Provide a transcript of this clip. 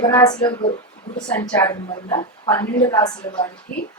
రాశిలో గురు సంచారం వల్ల 12 రాశుల వారికి.